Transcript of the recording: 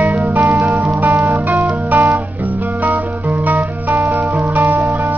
(no speech)